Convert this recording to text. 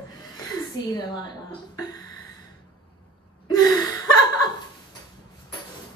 Seen her like that.